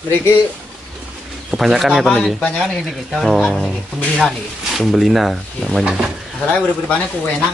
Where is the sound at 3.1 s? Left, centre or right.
Centre.